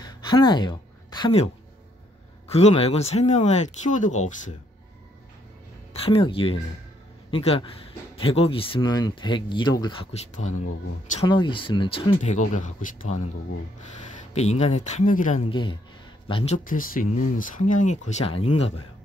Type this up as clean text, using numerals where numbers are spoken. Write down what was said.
하나예요. 탐욕. 그거 말고는 설명할 키워드가 없어요. 탐욕 이외에는. 그러니까 100억 있으면 101억을 갖고 싶어 하는 거고, 1000억 있으면 1100억을 갖고 싶어 하는 거고. 그러니까 인간의 탐욕이라는 게 만족될 수 있는 성향의 것이 아닌가 봐요.